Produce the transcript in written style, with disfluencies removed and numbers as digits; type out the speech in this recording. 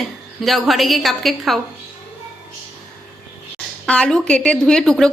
যাও ঘরে গিয়ে কাপকেক খাও। আলু কেটে ধুয়ে টুকরো।